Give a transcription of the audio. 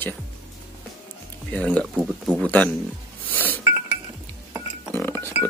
Ya, biar nggak bubut-bubutan. Nah, seperti